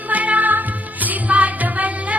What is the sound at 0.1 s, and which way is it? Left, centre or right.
Music, right.